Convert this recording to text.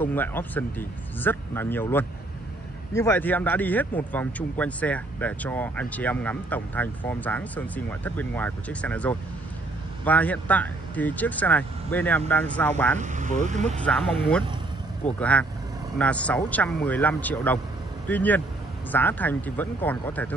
Công nghệ option thì rất là nhiều luôn. Như vậy thì em đã đi hết một vòng chung quanh xe để cho anh chị em ngắm tổng thành, form dáng, sơn xi ngoại thất bên ngoài của chiếc xe này rồi. Và hiện tại thì chiếc xe này bên em đang giao bán với cái mức giá mong muốn của cửa hàng là 615 triệu đồng. Tuy nhiên giá thành thì vẫn còn có thể thương.